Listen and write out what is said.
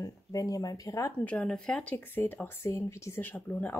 Wenn ihr mein Piratenjournal fertig seht, auch sehen, wie diese Schablone